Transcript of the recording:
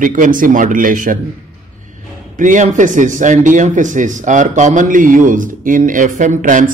Frequency modulation. Preemphasis and deemphasis are commonly used in FM